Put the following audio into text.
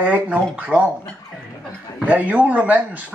Er ikke nogen klovn. Jeg er julemandens.